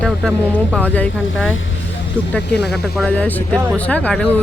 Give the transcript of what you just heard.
ওটা মোমো পাওয়া যায় এখানটায়, টুকটাক কেনাকাটা করা যায়, শীতের পোশাক। আর।